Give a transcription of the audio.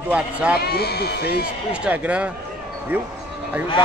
Do WhatsApp, grupo do Face, pro Instagram, viu? Ajudar.